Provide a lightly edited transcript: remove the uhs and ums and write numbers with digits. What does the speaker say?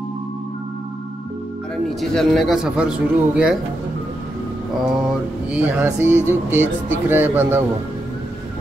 हमारा नीचे चलने का सफ़र शुरू हो गया है और ये यहाँ से ये जो केज दिख रहा है बंधा हुआ।